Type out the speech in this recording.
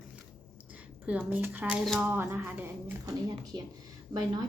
เผื่อมีใครรอนะคะ เดี๋ยวแอดมินขออนุญาตเขียนใบน้อย